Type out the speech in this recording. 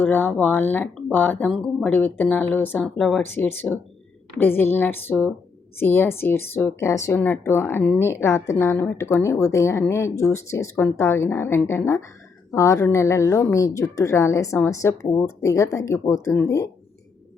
Walnut, బాదం, గుమ్మడి విత్తనాలు, sunflower seeds, Brazil nuts, chia seeds, cashew nut అన్నీ రాత్రి నానబెట్టుకొని ఉదయాన్నే జ్యూస్ చేసుకొని తాగినారంటేనా 6 నెలల్లో మీ జుట్టు రాలే సమస్య పూర్తిగా తగ్గిపోతుంది.